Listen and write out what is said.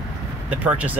The purchase